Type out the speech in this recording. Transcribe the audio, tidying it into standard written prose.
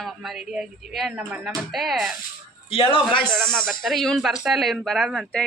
ಅಮ್ಮ ರೆಡಿ ಆಗಿದ್ದೀವಿ. ಆ್ಯಂಡ್ ನಮ್ಮ ಅಣ್ಣ ಮತ್ತೆ ದೊಡ್ಡಮ್ಮ ಬರ್ತಾರೆ. ಇವ್ನು ಬರ್ತಾ ಇಲ್ಲ, ಇವ್ನು ಬರಲ್ವಂತೆ.